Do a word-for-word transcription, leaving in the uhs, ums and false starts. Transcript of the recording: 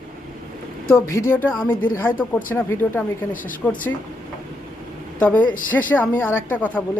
তো ভিডিওটা আমি দীর্ঘায়িত করছি না, ভিডিওটা আমি এখানে শেষ করছি। তবে শেষে আমি আর একটা কথা বলে।